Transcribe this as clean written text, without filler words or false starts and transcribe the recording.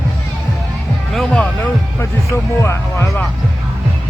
Lou ma, lou, pa Jisu mo a, wa la.